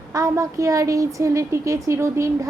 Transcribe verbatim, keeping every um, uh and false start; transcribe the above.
আমাকে আর এই ছেলেটিকে চিরদিন।